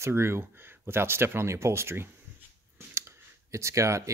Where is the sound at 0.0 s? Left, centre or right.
Right.